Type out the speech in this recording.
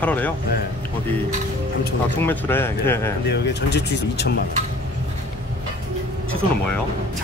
8월에요? 네. 어디? 3,000원. 아, 총매출액. 예, 예. 근데 여기 전체 취소 2천만 원. 취소는 뭐예요?